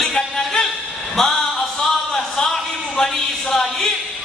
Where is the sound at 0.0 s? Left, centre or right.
Centre.